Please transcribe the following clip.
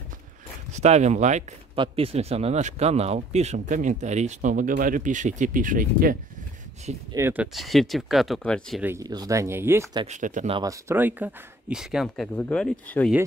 Ставим лайк, подписываемся на наш канал, пишем комментарии. Снова говорю, пишите, пишите. Этот сертификат у квартиры здания есть, так что это новостройка. Искян, как вы говорите, все есть.